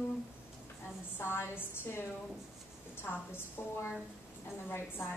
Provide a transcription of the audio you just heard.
And the side is 2, the top is 4, and the right side